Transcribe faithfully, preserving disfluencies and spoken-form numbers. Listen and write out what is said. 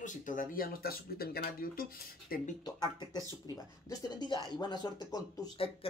Si todavía no estás suscrito a mi canal de YouTube, te invito a que te suscribas. Dios te bendiga y buena suerte con tus.